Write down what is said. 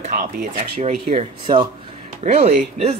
Copy. It's actually right here. So, really, this